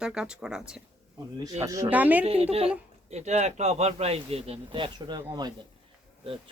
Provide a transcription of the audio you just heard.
কাজ করা আছে। অনলি 700। দামের কিন্তু কোনো এটা একটা অফার প্রাইস দিয়ে দেন, এটা 100 টাকা কমাই দেন।